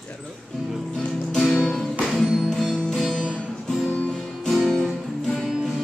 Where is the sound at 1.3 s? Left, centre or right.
Centre.